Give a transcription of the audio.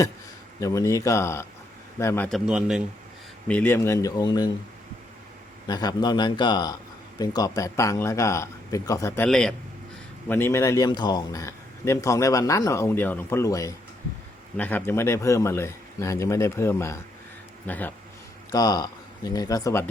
เดี๋ยววันนี้ก็ได้มาจำนวนหนึ่ง มีเลี่ยมเงินอยู่องค์หนึ่ง นะครับ นอกนั้นก็เป็นกรอบแปดตังค์แล้วก็เป็นกรอบสแตนเลส วันนี้ไม่ได้เลี่ยมทองนะฮะเลี่ยมทองได้วันนั้นองค์เดียวหลวงพ่อรวย นะครับ ยังไม่ได้เพิ่มมาเลยนะยังไม่ได้เพิ่มมานะครับ ก็ยังไงก็สวัสดี